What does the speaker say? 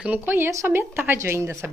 Eu não conheço a metade ainda, sabe?